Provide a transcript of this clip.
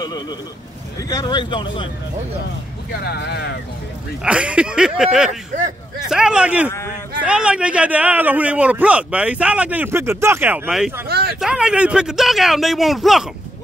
Look. He got a race on the same. Oh, yeah. We got our eyes on the Regal. Sound like they got their eyes on who they want to pluck, man. Sound like they pick a duck out, man. Sound like they pick a duck out and they want to pluck them.